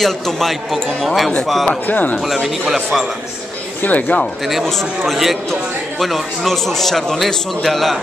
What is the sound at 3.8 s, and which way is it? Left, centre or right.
Speech, left.